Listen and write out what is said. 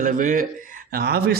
செலவு, ஆஃபீஸ்.